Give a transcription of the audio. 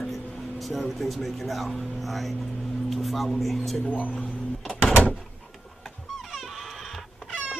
See how everything's making out. All right, so follow me. Take a walk.